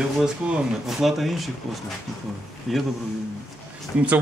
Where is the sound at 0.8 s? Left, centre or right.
Centre.